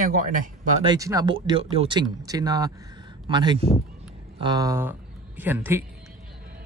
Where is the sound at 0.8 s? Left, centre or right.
Centre.